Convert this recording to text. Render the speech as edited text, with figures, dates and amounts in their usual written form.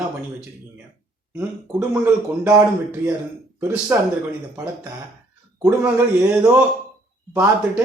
பண்ணி வச்சிருக்கீங்க? குடும்பங்கள் கொண்டாடும் வெற்றியாக பெருசாக இருந்திருக்க வேண்டிய இந்த படத்தை குடும்பங்கள் ஏதோ பார்த்துட்டு.